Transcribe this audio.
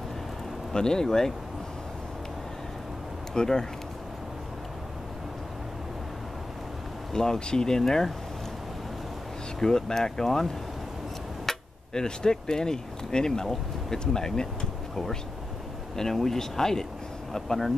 But anyway, put our log sheet in there, screw it back on. It'll stick to any metal. It's a magnet, of course. And then we just hide it up underneath.